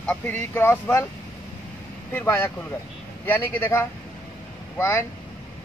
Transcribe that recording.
अब फिर ई क्रॉस भल, फिर बायां खुल गल, यानी कि देखा 1।